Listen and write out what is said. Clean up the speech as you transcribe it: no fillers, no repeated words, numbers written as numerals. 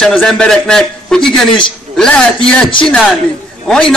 Az embereknek, hogy igenis lehet ilyet csinálni. Mai